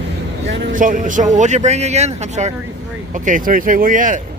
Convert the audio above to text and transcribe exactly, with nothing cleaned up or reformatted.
So, so what'd you bring again? I'm sorry. thirty-three. Okay, thirty-three. Where you at?